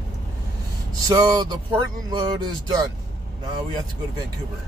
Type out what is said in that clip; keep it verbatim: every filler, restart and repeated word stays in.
So the Portland load is done. Now we have to go to Vancouver.